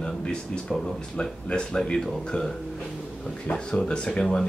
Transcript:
This problem is like less likely to occur. Okay, so the second one.